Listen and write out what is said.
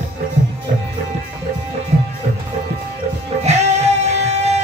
(no speech)